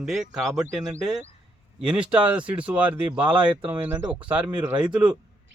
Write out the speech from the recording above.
కాబట్టి ఏంటంటే ఎనిస్టా సీడ్స్ వారిది బాలా విత్తనం ఏంటంటే ఒకసారి మీరు రైతులు